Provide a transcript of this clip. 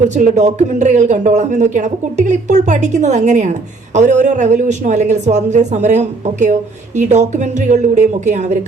കുറിച്ചുള്ള ഡോക്യുമെന്ററികൾ കണ്ടോളാം എന്നൊക്കെയാണ്. അപ്പോൾ കുട്ടികൾ ഇപ്പോൾ പഠിക്കുന്നത് അങ്ങനെയാണ്. അവരോരോ റെവല്യൂഷനോ അല്ലെങ്കിൽ സ്വാതന്ത്ര്യ സമരം ഒക്കെയോ ഈ ഡോക്യുമെന്ററികളിലൂടെയും ഒക്കെയാണ് അവർ.